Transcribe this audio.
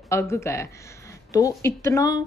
अग का है। तो इतना।